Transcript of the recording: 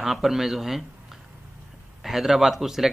यहाँ पर मैं जो है हैदराबाद को सिलेक्ट।